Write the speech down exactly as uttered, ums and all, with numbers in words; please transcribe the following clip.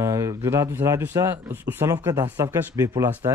Градус радиуса установка, доставкаш бепул аст.